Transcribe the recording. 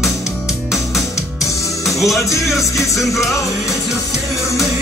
Владимирский Централ. Ветер северный.